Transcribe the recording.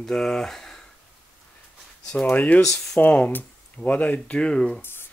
So I use foam. What I do